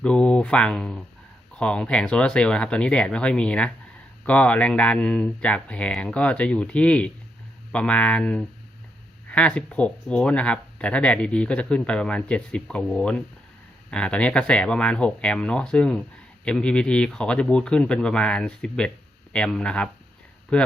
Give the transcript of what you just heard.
ดูฝั่งของแผงโซลาร์เซลล์นะครับ ตอนนี้แดดไม่ค่อยมีนะ ก็แรงดันจากแผงก็จะอยู่ที่ ประมาณ 56 โวลต์นะครับ แต่ถ้าแดดดีๆ ก็จะขึ้นไปประมาณ 70 กว่าโวลต์ ตอนนี้กระแสประมาณ 6 แอมป์เนาะ ซึ่ง MPPT เขาก็จะ boost ขึ้นเป็นประมาณ 11 แอมป์นะครับ